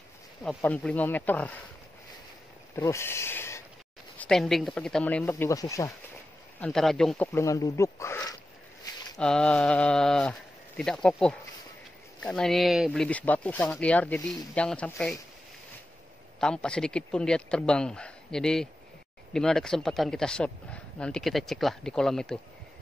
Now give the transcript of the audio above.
85 meter. Terus standing tempat kita menembak juga susah. Antara jongkok dengan duduk tidak kokoh. Karena ini belibis batu sangat liar, jadi jangan sampai tampak sedikit pun dia terbang. Jadi di mana ada kesempatan kita shot. Nanti kita ceklah di kolam itu.